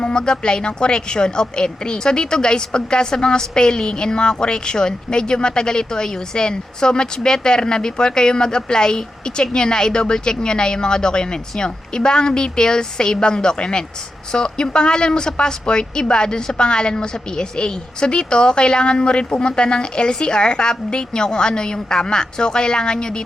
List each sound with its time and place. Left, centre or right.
0.0 s a woman's voice: left